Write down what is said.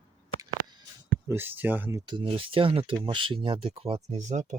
Розтягнуто, не розтягнуто, в машині адекватний запах.